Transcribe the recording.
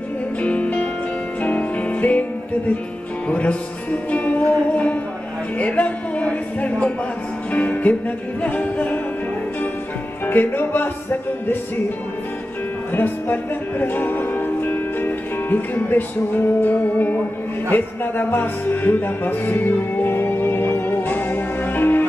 Dentro de tu corazón, el amor es algo más que una mirada, que no basta con decir unas palabras y que un beso es nada más que una pasión.